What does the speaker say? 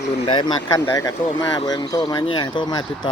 รุ่นใดมักคันใดก็โทรมาเบิ่งโทรมาแย่งโทรมาติดต่อ